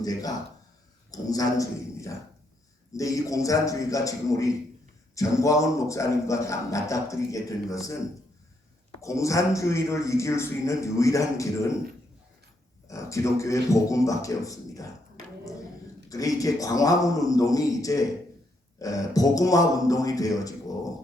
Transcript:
문제가 공산주의입니다. 근데 이 공산주의가 지금 우리 전광훈 목사님과 딱 맞닥뜨리게 된 것은 공산주의를 이길 수 있는 유일한 길은 기독교의 복음밖에 없습니다. 그래 이제 광화문 운동이 이제 복음화 운동이 되어지고.